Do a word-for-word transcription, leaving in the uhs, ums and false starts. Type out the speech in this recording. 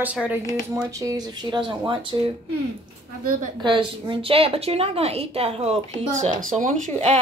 Force her to use more cheese if she doesn't want to. Hmm, a little bit. Because, Renjay, but you're not going to eat that whole pizza. But, so why don't you add